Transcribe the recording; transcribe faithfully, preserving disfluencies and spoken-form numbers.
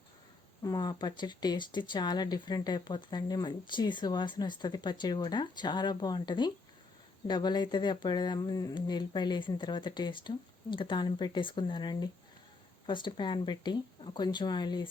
మా పచ్చడి టేస్ట్ చాలా డిఫరెంట్ అయిపోతుందండి. మంచి సువాసన వస్తుంది, పచ్చడి కూడా చాలా బాగుంటుంది. డబల్ అవుతుంది అప్పుడు ఎల్లిపాయలు వేసిన తర్వాత టేస్ట్. ఇంకా తాలింపు పెట్టేసుకుందానండి. ఫస్ట్ ప్యాన్ పెట్టి కొంచెం ఆయిల్.